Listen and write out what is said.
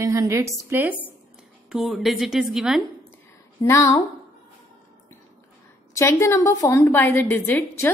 In hundreds place, 2 digit is given. Now check the number formed by the digit.